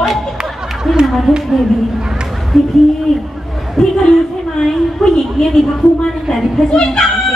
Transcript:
พี่นางเทพเทวี พี่ก็รู้ใช่ไหมผู้หญิงเนี่ยมีพระคู่มั่นตั้งแต่พระชน